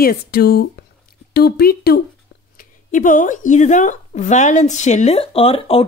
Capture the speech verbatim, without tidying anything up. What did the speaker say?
S two two p two. இப்போ இதுதான் valence shell R.